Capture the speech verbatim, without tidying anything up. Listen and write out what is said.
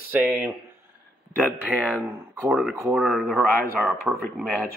Same deadpan, corner to corner. Her eyes are a perfect match.